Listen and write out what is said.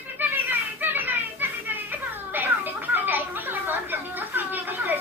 चली गई, चली गई, चली गई। पैर पटकने का टाइम नहीं है मॉम, जल्दी मत कीजिए, कहीं।